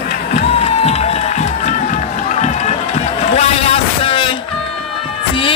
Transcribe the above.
Boayase T.